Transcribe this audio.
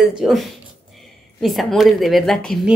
Yo, mis amores, de verdad que